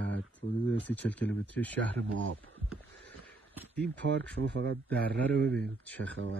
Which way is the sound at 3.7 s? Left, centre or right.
Centre.